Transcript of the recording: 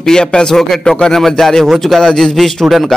PFS होकर token number जारी हो चुका था जिस भी स्टूडेंट का।